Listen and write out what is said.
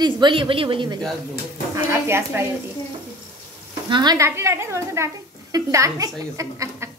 Please बोलिए बोलिए बोलिए बोलिए। हाँ, प्याज फ्राई हो रही है। हाँ हाँ, डांटे डांटे, थोड़ा सा डांटे डांटे। सही है, सही है।